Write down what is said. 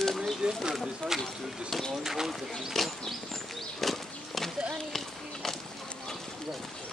Meiji Emperor decided to destroy all Japanese. The only few left.